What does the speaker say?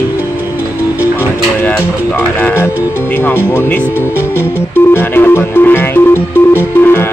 Mọi người thường gọi là tí hon Gonis. Đây là phần 2.